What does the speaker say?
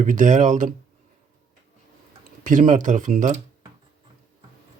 Bir değer aldım. Primer tarafında.